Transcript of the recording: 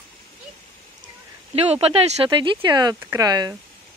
Лёва, подальше отойдите от края.